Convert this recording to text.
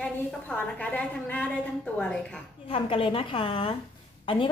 ค่นี้ก็พอนะคะได้ทั้งหน้าได้ทั้งตัวเลยค่ะที่ทำกันเลยนะคะ อันนี้